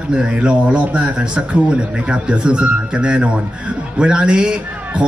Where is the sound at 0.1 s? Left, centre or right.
Right.